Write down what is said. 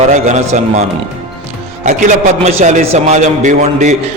ఘన సన్మానం. అఖిల పద్మశాలి సమాజం భీవండి.